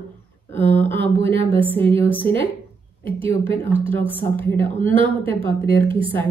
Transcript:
ആബൂന ബസേലിയോസിനെ Ethiopian orthodox സഭയുടെ ഒന്നാമത്തെ പാത്രിയർക്കീസായിട്ട്.